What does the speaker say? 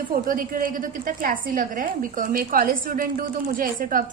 Photo दिख रही है तो कितना क्लासी लग रहा है। Because मैं कॉलेज स्टूडेंट हूँ तो मुझे ऐसे टॉप।